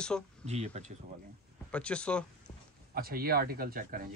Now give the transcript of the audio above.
जी, ये 2500 वाले हैं। 2500। अच्छा, ये आर्टिकल चेक करें जी।